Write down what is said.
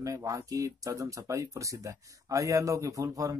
में वहाँ की जाजम छपाई प्रसिद्ध है। ILO की फुल फॉर्म।